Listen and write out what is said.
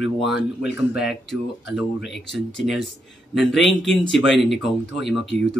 Everyone, welcome back to Alo Reaction Channels. Nan rengkin chibai ni kong tho himak YouTube.